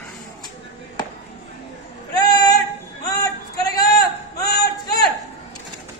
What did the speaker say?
Parade मार्च करेगा, मार्च कर।